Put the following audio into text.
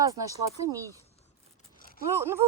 Знайшла, це мій. Ну ви.